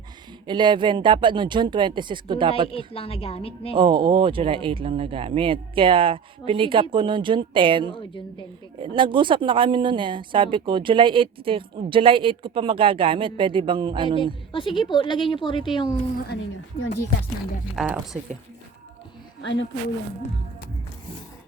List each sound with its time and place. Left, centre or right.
0.4 s speech: centre
2.7 s speech: left
3.8 s speech: centre
14.5 s speech: centre
17.7 s speech: centre
19.4 s speech: left